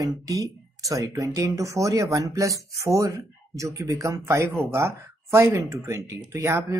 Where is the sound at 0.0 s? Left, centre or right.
Right.